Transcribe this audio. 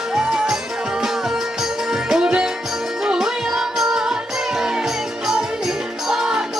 ওরে তুই আমারে করলি পাগল।